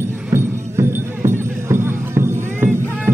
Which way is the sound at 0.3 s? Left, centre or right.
Right.